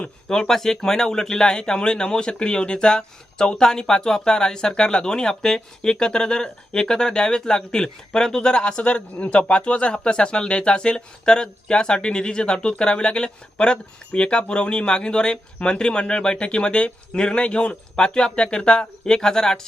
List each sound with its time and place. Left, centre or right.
0.3 s speech: centre